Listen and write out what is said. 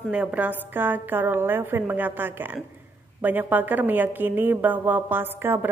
Nebraska Carol Levin mengatakan, banyak pakar meyakini bahwa pasca